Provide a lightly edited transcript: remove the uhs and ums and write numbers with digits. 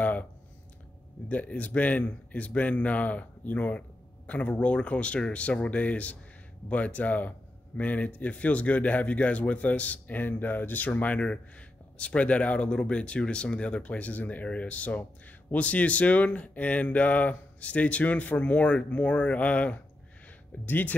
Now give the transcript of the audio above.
It's been you know, kind of a roller coaster several days, but man, it feels good to have you guys with us. And just a reminder, spread that out a little bit too to some of the other places in the area. So we'll see you soon, and stay tuned for more details.